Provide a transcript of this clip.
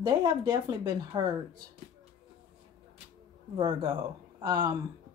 They have definitely been hurt, Virgo.